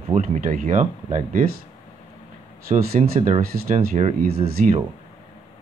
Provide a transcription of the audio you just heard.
voltmeter here like this. So since the resistance here is 0,